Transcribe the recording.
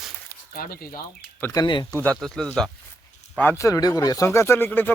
काढू ती जाऊ. पटकन ये, तू जात असलं तर जा. पाच चल, व्हिडिओ करूया. संस्कार, चल इकडे चल.